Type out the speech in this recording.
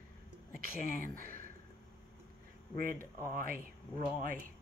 A can. Red Eye Rye.